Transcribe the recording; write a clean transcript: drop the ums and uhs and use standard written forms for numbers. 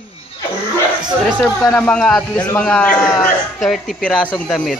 Reserve ka na mga at least mga 30 pirasong damit.